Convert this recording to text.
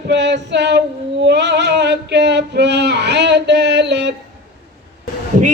فسواك فعدلك.